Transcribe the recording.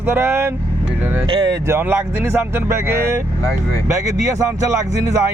ধরেন। এই যেমন লাখ জিনিস আনছেন ব্যাগে, লাগছে। ব্যাগে দিয়ে আনছেন লাখ জিনিস।